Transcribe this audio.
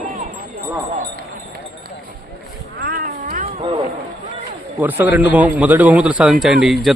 వరుసగా రెండు మొదటి బహుమతులు సాధించాయండి ఈ జత.